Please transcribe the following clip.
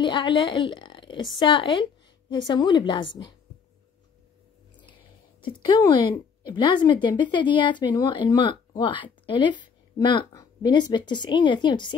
أعلى السائل يسموه البلازما. تتكون بلازما الدم بالثدييات من الماء 1 ألف ماء بنسبة 90 إلى 92.